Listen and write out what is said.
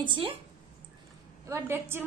এবার ডেকচির।